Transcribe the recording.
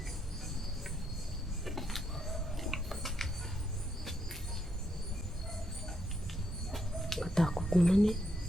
Katakot naman eh.